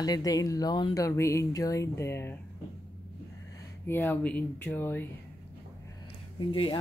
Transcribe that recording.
Holiday in London, we enjoy there. Yeah, we enjoy. Enjoy.